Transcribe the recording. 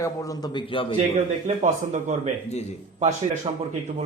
টাকা পর্যন্ত বিক্রি হবে। যে কেউ দেখলে পছন্দ করবে। জি জি। পাশে সম্পর্কে একটু।